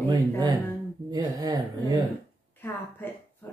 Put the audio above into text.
I mean then. Yeah, area, yeah. Carpet for